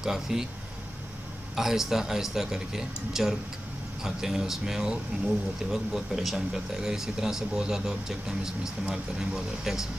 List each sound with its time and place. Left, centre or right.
0.0 s speech: centre
1.5 s speech: centre
5.1 s speech: centre
5.7 s speech: centre